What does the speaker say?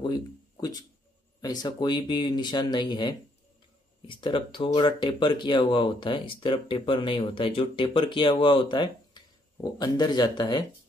कोई कुछ ऐसा कोई भी निशान नहीं है। इस तरफ थोड़ा टेपर किया हुआ होता है, इस तरफ टेपर नहीं होता है। जो टेपर किया हुआ होता है वो अंदर जाता है।